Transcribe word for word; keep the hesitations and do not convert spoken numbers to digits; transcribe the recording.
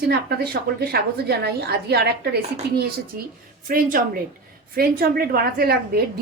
আপনাদের সকলকে স্বাগত জানাই। আজকে আর একটা রেসিপি নিয়ে এসেছি, French omelette. French omelette বানাতে লাগবে।